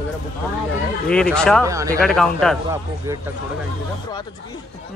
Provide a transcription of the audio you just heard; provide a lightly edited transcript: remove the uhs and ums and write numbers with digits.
E rickshaw ticket counter. आपको gate तक छोड़ेगा एंट्री का। शुरुआत हो चुकी है।